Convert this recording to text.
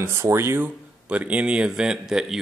For you, but in the event that you